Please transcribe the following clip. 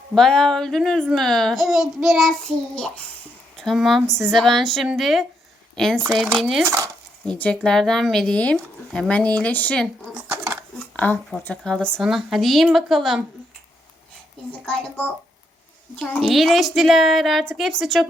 Bayağı öldünüz mü? Evet, biraz iyiyiz. Tamam, size ben şimdi en sevdiğiniz yiyeceklerden vereyim. Hemen iyileşin. Al portakal da sana. Hadi yiyin bakalım. Biz galiba İyileştiler. Artık hepsi çok